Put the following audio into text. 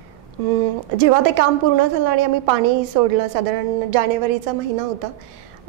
जेव्हा ते काम पूर्ण झालं आणि आम्ही पाणी सोडलं, साधारण जानेवारीचा महिना होता.